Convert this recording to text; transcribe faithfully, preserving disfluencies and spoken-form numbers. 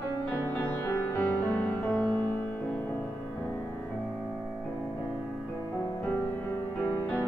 (no speech)